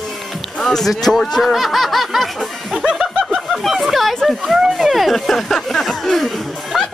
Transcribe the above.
Is it torture? These guys are brilliant.